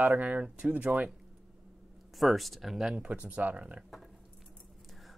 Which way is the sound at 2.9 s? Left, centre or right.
Right.